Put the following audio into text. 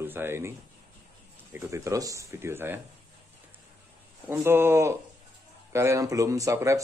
Saya ini. Ikuti terus video saya. Untuk kalian yang belum subscribe,